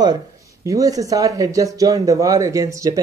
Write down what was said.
War, USSR had just joined the war against Japan.